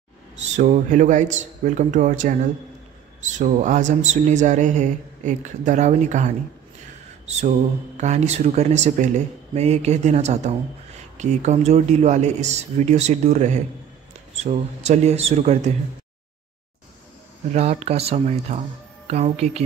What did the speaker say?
So hello guys, welcome to our channel. So आज हम सुनने जा रहे हैं एक डरावनी कहानी। सो कहानी शुरू करने से पहले मैं ये कह देना चाहता हूँ कि कमज़ोर दिल वाले इस वीडियो से दूर रहे। सो चलिए शुरू करते हैं। रात का समय था। गांव के।